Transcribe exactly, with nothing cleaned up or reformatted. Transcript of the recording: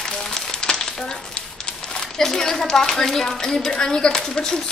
Сейчас мне запахнет. Они, они, они как чупа-чупсы.